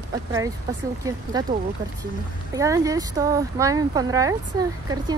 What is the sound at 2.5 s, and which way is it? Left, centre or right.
Speech, centre.